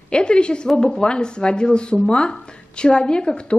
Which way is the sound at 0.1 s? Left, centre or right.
Centre.